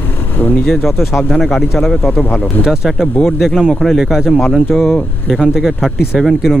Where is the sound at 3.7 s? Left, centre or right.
Centre.